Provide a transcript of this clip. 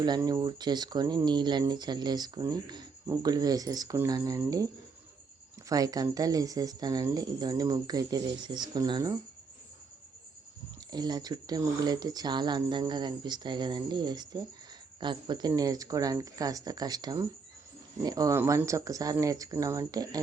అన్నీ ఊడ్చేసుకొని నీళ్ళన్నీ చల్లేసుకుని ముగ్గులు వేసేసుకున్నానండి. 5 అంతా వేసేస్తానండి. ఇదండి ముగ్గు అయితే వేసేసుకున్నాను. ఇలా చుట్టే ముగ్గులు అయితే చాలా అందంగా కనిపిస్తాయి కదండి వేస్తే. కాకపోతే నేర్చుకోవడానికి కాస్త కష్టం. వన్స్ ఒక్కసారి నేర్చుకున్నామంటే.